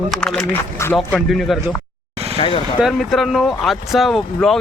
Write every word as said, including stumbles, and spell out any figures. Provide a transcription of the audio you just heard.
तुम्हाला मी blog continue करतो. काय करता? तर मित्रांनो, आजचा ब्लॉग.